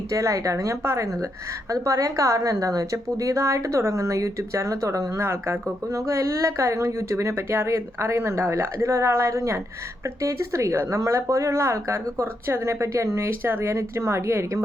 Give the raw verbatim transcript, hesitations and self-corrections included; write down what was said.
Detail ആയിട്ടാണ് ഞാൻ പറയുന്നത്. അത് പറയാൻ കാരണം എന്താണെന്ന് വെച്ചാൽ, പുതിയതായിട്ട് തുടങ്ങുന്ന യൂട്യൂബ് ചാനൽ തുടങ്ങുന്ന ആൾക്കാർക്കൊക്കെ നമുക്ക് എല്ലാ കാര്യങ്ങളും യൂട്യൂബിനെ പറ്റി അറിയ അറിയുന്നുണ്ടാവില്ല. അതിലൊരാളായിരുന്നു ഞാൻ. പ്രത്യേകിച്ച് സ്ത്രീകൾ, നമ്മളെപ്പോലെയുള്ള ആൾക്കാർക്ക് കുറച്ച് അതിനെപ്പറ്റി അന്വേഷിച്ച് അറിയാൻ ഇത്തിരി മടിയായിരിക്കും.